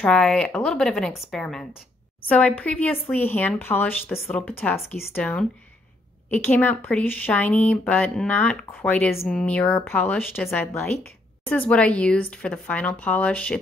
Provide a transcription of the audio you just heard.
Try a little bit of an experiment. So I previously hand polished this little Petosky stone. It came out pretty shiny, but not quite as mirror polished as I'd like. This is what I used for the final polish.